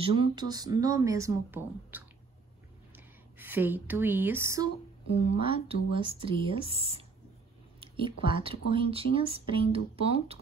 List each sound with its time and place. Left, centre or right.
0.0 s speech: centre
3.3 s speech: centre
5.1 s speech: right